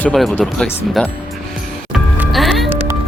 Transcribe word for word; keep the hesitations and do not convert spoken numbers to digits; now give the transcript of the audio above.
출발해 보도록 하겠습니다.